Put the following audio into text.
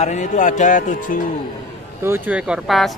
Hari ini itu ada 7. 7 ekor pas.